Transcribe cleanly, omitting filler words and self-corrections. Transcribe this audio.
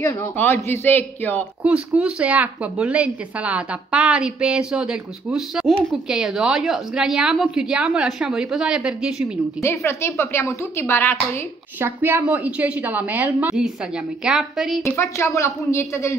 Io no. Oggi secchio. Couscous e acqua bollente salata, pari peso del couscous. Un cucchiaio d'olio, sgraniamo, chiudiamo, lasciamo riposare per 10 minuti. Nel frattempo apriamo tutti i barattoli, sciacquiamo i ceci dalla melma, dissaliamo i capperi e facciamo la pugnetta del